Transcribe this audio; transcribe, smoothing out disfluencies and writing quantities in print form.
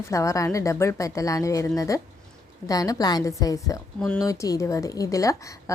ഫ്ലവറാണ്, double പെറ്റലാണ് വരുന്നത്. ഇതാണ് plant size 320. ഇതിൽ.